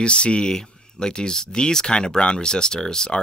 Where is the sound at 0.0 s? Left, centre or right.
Left.